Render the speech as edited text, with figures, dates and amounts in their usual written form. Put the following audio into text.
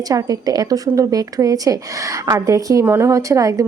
আর কেকটা এত সুন্দর বেকড হয়েছে, আর দেখি মনে হচ্ছে না একদম।